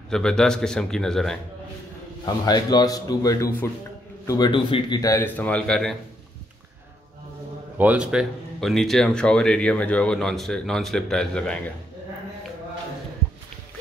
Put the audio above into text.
ज़बरदस्त किस्म की नज़र आएँ। हम high gloss 2 by 2 foot 2 by 2 feet की टाइल इस्तेमाल कर रहे हैं वॉल्स पे, और नीचे हम शावर एरिया में जो है वो non slip tiles लगाएंगे।